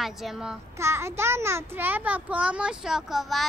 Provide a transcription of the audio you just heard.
Nađemo. Kada nam treba pomoć oko